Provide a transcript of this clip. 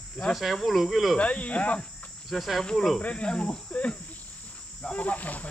Bisa 1000 lho kuwi lho. Lah iya. Bisa 1000 lho. Enggak apa-apa.